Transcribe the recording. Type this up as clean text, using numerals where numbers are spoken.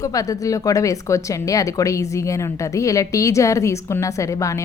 ఇంకో పద్ధతిలో కూడా వేసుకోవచ్చండి, అది కూడా ఈజీగానే ఉంటుంది. ఇలా టీ జార్ తీసుకున్నా సరే బాగానే.